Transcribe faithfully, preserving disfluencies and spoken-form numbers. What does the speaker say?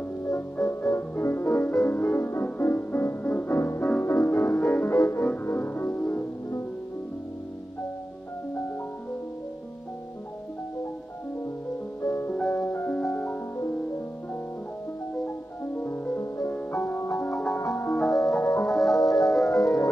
(no speech)